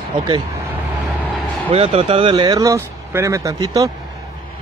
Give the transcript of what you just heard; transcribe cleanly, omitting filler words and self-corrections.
Ok. Voy a tratar de leerlos. Espérenme tantito.